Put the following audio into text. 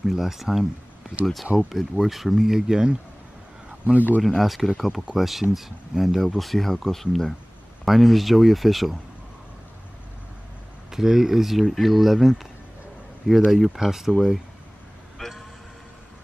Me last time, but let's hope it works for me again. I'm gonna go ahead and ask it a couple questions, and we'll see how it goes from there. My name is Joey Official. Today is your 11th year that you passed away.